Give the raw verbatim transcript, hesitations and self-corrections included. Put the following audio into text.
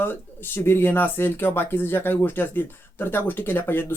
शिबिर घेणं असेल किंवा बाकीच्या ज्या काही गोष्टी असतील तर त्या गोष्टी केल्या पाहिजेत.